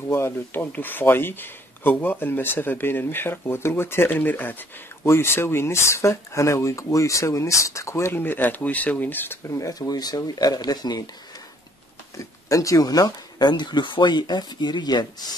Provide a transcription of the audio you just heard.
هو le temps de foyer، هو المسافة بين المحرق وذروة المرآة، ويساوي نصف هنا، ويساوي نصف تكوير المرآة، ويساوي نصف تكوير المرآة، ويساوي R على 2. أنت هنا عندك le foyer F est réel.